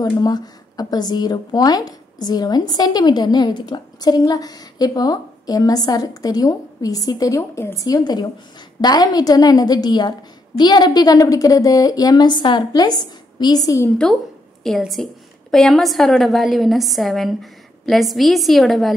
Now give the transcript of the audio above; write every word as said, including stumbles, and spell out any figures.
வரணுமா? அப்போ zero point zero one சென்டிமீட்டர்னு எழுதிக்கலாம். சரிங்களா? இப்போது எம்எஸ்ஆர் தெரியும், விசி தெரியும், எல்சியும் தெரியும். டயமீட்டர்னா என்னது? டிஆர். டிஆர் எப்படி கண்டுபிடிக்கிறது? M S R plus V C into L C. இப்போ எம்எஸ்ஆரோட வேல்யூ என்ன? Seven plus விசியோட value.